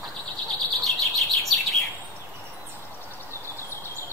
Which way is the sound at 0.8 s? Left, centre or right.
Centre.